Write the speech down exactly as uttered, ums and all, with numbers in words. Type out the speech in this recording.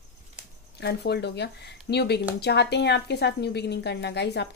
Unfold हो गया। New beginning चाहते हैं आपके साथ न्यू बिगनिंग करना गाइस, आपके।